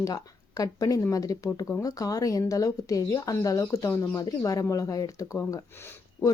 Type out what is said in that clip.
Cut பண்ணி இந்த மாதிரி போட்டுக்கோங்க. காரம் எந்த அளவுக்கு தேவையோ அந்த அளவுக்கு தகுந்த மாதிரி வர மிளகாய் எடுத்துக்கோங்க.